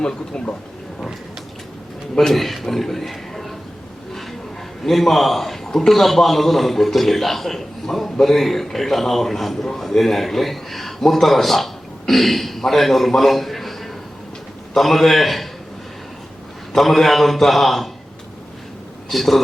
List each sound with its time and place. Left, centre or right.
0.0 s speech: left
2.3 s a man's voice: centre
4.1 s a sound: centre
4.8 s a man's voice: centre
16.7 s a man's voice: centre
19.0 s speech: centre